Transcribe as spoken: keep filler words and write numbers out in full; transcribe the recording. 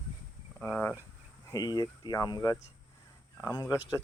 আর এই একটি আম গাছ, আম গাছটা।